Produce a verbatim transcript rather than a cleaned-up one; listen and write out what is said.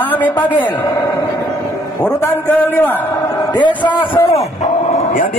Kami panggil urutan kelima, Desa Solo yang di